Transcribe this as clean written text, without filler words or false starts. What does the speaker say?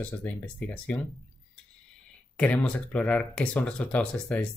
De investigación. Queremos explorar qué son resultados estadísticos.